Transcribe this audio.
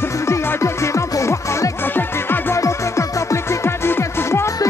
See, I checking, I'm so hot, my legs are shaking, eyes wide open, can't stop blinking. Can you guess just one thing?